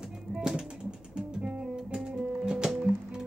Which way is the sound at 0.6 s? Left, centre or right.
Centre.